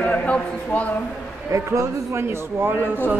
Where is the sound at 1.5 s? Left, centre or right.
Right.